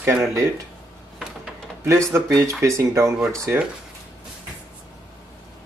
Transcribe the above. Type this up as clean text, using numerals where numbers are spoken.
Scanner lid. Place the page facing downwards here.